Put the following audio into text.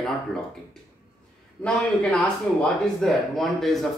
Cannot lock it. Now you can ask me what is the advantage of